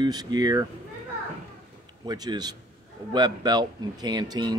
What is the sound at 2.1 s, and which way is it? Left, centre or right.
A child's voice, centre.